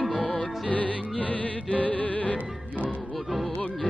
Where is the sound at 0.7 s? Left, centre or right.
Left.